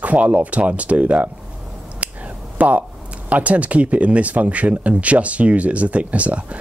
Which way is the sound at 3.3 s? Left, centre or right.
Right.